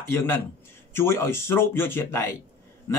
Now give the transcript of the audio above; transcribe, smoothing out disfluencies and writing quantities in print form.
យើងនឹងជួយឲ្យស្រូបយកជាតិដែក។